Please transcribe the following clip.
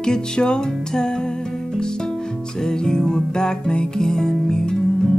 Get your text, said you were back making music.